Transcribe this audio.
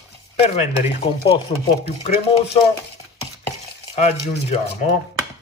Per rendere il composto un po' più cremoso aggiungiamo